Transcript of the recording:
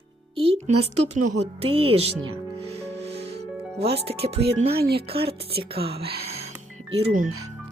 І наступного тижня у вас таке поєднання карт цікаве і рун.